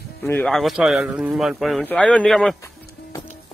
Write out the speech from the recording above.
आएको छ, मन पर्ने हुन्छ। आयो निका म।